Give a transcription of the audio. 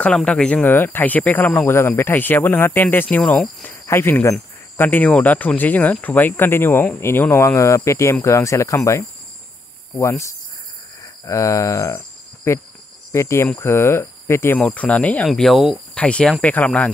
खालामनो थाखाय जोङो थाइसे पे खालामनांगौ जागोन। बे थाइसेयाबो नोंहा 10 डेजनि उनाव हायफिनगोन। कन्टिनिउआव दा थुनोसै जोङो, थुबाय कन्टिनिउआव। बेनि उनाव आङो पेटिएमखौ आं सेलेक्ट खालामबाय। वान्स पेटिएमाव थुनानै आं बेयाव थाइसे आं पे खालामना होनोसै।